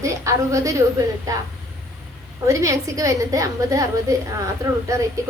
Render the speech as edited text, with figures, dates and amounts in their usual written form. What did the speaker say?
ഇത് 60 രൂപയാണ് കേട്ടോ. ഒരു മാക്സിക്ക് വരുന്നത് 50 60 അത്ര ഉള്ളൂ റേറ്റ്.